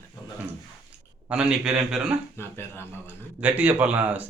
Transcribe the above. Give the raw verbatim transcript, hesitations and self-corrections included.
అన్న, నీ పేరేం పేరన్నా? నా పేరు రాంబాబు అన్న. గట్టి చెప్పాలన్నా.